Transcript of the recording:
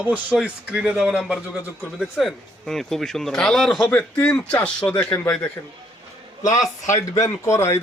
অবশ্যই স্ক্রিনে দেওয়া নাম্বার যোগাযোগ করবে। দেখছেন? খুবই সুন্দর। কালার হবে 300-400। দেখেন ভাই, দেখেন, plus side band করা। এই।